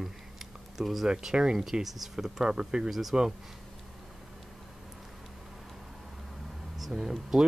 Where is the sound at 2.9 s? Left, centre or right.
Centre.